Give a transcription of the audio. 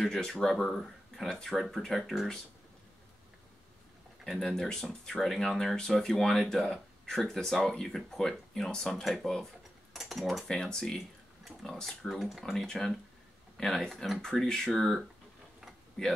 They're just rubber kind of thread protectors, and then there's some threading on there. So if you wanted to trick this out, you could put, you know, some type of more fancy screw on each end. And I'm pretty sure, yeah,